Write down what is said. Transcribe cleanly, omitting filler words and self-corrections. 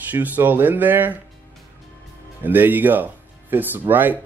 Shoe sole in there, and there you go. Fits right